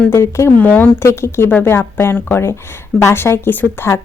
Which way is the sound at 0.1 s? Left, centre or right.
Left.